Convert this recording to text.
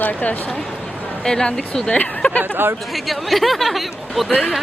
Arkadaşlar. Evlendik Sude. Evet, Avrupa Gelmek istediğim odaya.